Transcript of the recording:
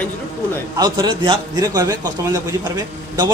9029। ଆଉ ଥରେ ଧୀରେ କହେବେ, କଷ୍ଟମର ବୁଝିପାରବେ। ଡବଲ।